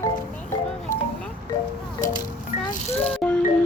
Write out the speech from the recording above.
이거 가질래?